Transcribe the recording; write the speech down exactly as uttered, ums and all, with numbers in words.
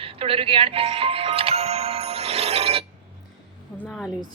തുടരുകയാണ്. ഒന്ന് ആലോചിച്ച്.